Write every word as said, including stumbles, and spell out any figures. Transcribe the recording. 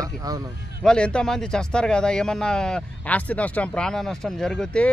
అవును. వాళ్ళు ఎంతమంది చేస్తారు కదా, ఏమన్నా ఆస్తి నష్టం ప్రాణ నష్టం జరిగితే.